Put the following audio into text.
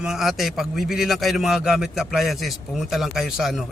Mga ate, pag bibili lang kayo ng mga gamit na appliances, pumunta lang kayo sa ano,